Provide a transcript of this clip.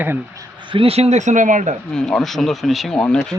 দেখেন ফিনিশিং দেখছেন ভাই মালটা? অনেক সুন্দর ফিনিশিং, অনেক।